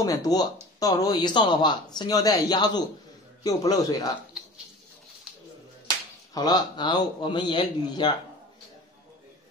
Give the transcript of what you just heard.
后面多，到时候一上的话，塑胶袋压住就不漏水了。好了，然后我们也捋一下。